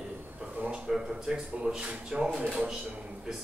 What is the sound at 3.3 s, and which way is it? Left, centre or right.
Speech, centre.